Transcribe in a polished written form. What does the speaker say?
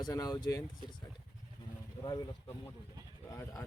माझं नाव जयंत शिरसाट. रावेला सुद्धा मोठं.